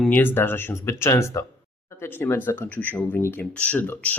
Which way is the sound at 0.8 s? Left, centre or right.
Left.